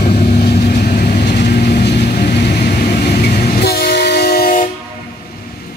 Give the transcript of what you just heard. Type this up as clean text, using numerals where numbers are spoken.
(no speech)